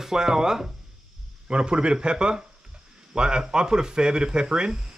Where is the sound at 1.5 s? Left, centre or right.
Right.